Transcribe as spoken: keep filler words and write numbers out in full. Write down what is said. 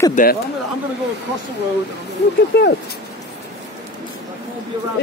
At that. I'm gonna, I'm gonna go across the road. And I'm gonna Look at that. I can't be around.